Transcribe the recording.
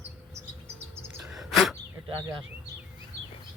একটু আগে আসো।